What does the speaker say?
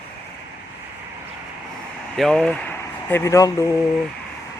เดี๋ยวให้พี่น้องดู